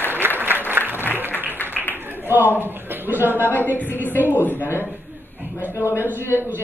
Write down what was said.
Bom, o jantar vai ter que seguir sem música, né? Mas pelo menos o